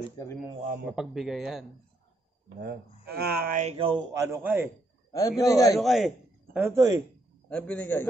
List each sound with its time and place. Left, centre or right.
0.8 s speech: centre
2.6 s speech: right; by 4.6 s centre
5.4 s a man's voice: centre
5.8 s speech: centre
7.4 s speech: centre